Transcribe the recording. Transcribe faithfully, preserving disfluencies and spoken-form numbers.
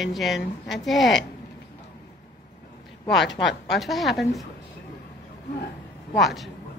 Jen. That's it. Watch, watch, watch what happens. Watch.